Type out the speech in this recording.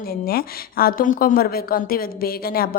ನಿನ್ನೆ ತುಂಬ್ಕೊಂಬರ್ಬೇಕು ಅಂತ ಇವತ್ತು ಬೇಗನೆ ಹಬ್ಬ.